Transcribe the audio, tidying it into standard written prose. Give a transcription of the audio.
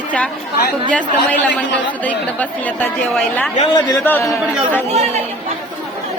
खूप जास्त महिला मंडळ सुद्धा इकडे बसले आता जेवायला. आणि.